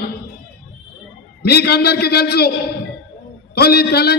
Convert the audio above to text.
మీకందరికీ తెలుసు, తొలి తెలంగాణ.